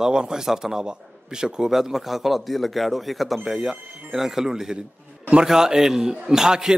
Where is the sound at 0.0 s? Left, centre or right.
Centre.